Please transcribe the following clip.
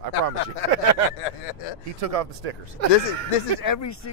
I promise you. He took off the stickers. This is every single.